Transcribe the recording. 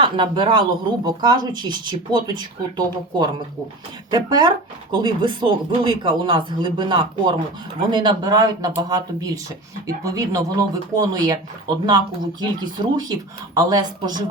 Набирало, грубо кажучи, щепоточку того кормику. Тепер, коли велика у нас глибина корму, вони набирають набагато більше. Відповідно, воно виконує однакову кількість рухів, але споживає.